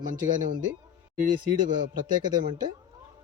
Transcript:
మంచిగానే ఉంది. ఈ సీడ్ ప్రత్యేకత ఏమంటే